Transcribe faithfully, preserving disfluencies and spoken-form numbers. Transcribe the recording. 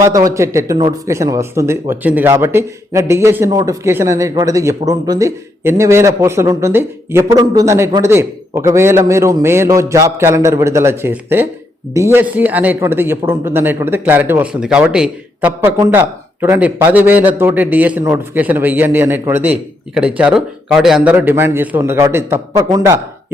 తర్వాత వచ్చే TET notification వస్తుంది, వచ్చింది కాబట్టి ఇంకా డిఎస్సి నోటిఫికేషన్ అనేటువంటిది ఎప్పుడు ఉంటుంది, ఎన్ని వేల పోస్టులు ఉంటుంది, ఎప్పుడు ఉంటుంది అనేటువంటిది, ఒకవేళ మీరు మేలో జాబ్ క్యాలెండర్ విడుదల చేస్తే డిఎస్సి అనేటువంటిది ఎప్పుడు ఉంటుంది అనేటువంటిది క్లారిటీ వస్తుంది. కాబట్టి తప్పకుండా చూడండి, పదివేలతోటి డిఎస్సి నోటిఫికేషన్ వెయ్యండి అనేటువంటిది ఇక్కడ ఇచ్చారు. కాబట్టి అందరూ డిమాండ్ చేస్తూ ఉన్నారు కాబట్టి తప్పకుండా.